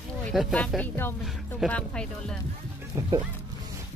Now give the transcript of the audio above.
មួយទៅបាន2ដុំទៅបាន20ដុល្លារ។